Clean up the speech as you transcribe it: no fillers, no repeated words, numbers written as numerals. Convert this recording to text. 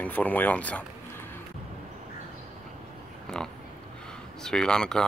Informująca. No. Sri Lanka.